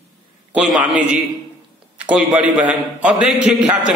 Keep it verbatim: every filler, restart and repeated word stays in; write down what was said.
कोई मामी जी, कोई बड़ी बहन, और देखिए क्या।